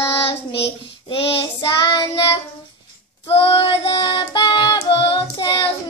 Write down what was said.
Loves me, this I know, for the Bible tells me.